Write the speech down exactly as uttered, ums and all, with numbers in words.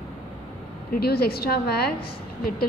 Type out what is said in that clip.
Reduce extra wax little.